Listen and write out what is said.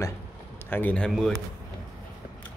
Này, 2020.